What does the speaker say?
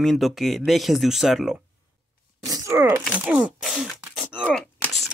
Que dejes de usarlo.